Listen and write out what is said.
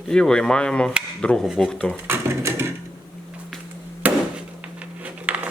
І виймаємо другу бухту.